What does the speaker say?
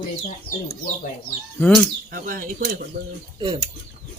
เลยพระลูกวัวไปมา หืม เอาไปให้เพื่อนคนเบิ่ง เออ